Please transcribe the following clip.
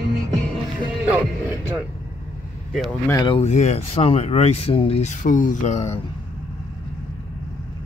No, yeah, we met over here at Summit Racing. These fools.